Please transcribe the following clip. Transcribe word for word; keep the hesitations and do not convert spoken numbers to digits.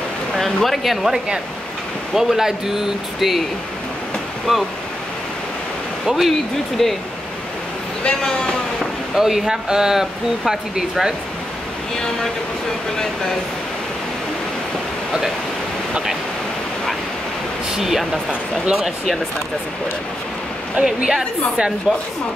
And what again? What again? What will I do today? Whoa. What will we do today? Oh, you have a pool party dates, right? Ja, maar ik heb al zoveel tijd. Okay. Okay. Fine. She understands. As long as she understands, that's important. Okay, we at Sandbox.